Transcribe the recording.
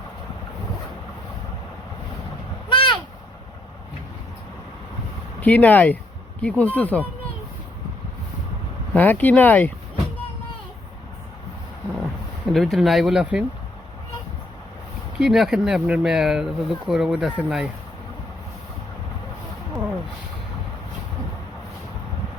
কি নাই? কি খুঁজতেছ? হ্যাঁ, কি নাই? এটার ভিতরে নাই বলে আফরিন কি রাখেন নাই? আপনার মেয়ের এত দুঃখ করে বইতাছে নাই।